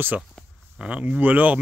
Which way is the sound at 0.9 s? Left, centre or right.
Right.